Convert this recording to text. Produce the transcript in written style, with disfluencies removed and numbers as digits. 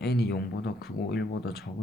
N이 0보다 크고 1보다 작을.